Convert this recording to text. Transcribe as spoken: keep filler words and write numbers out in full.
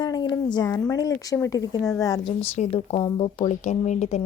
ആണെങ്കിലും ജാൻമണി ലക്ഷ്യമിട്ടിരിക്കുന്നത് അർജുൻ ശ്രീതു കോംബോ പൊളിക്കാൻ വേണ്ടി തന്നെ.